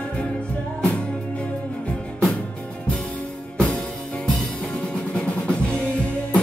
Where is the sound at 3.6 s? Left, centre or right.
Centre.